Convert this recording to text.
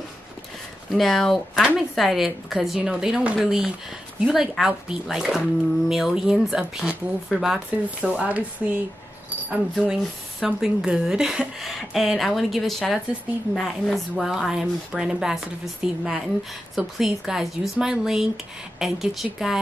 Now, I'm excited because, you know, they don't really, you like outbeat like a millions of people for boxes. So obviously I'm doing something good. And I want to give a shout out to Steve Madden as well. I am brand ambassador for Steve Madden. So please guys, use my link and get your guys.